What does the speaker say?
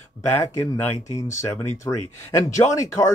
back in 1973. And Johnny Carson